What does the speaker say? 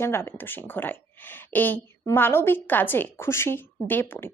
রাবেন্দু সিংহ রায়। এই মানবিক কাজে খুশি দে পরিবার।